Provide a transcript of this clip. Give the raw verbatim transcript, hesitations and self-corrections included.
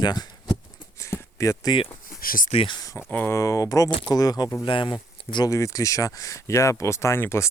П'яти-шести обробок, коли обробляємо бджоли від кліща, я останні.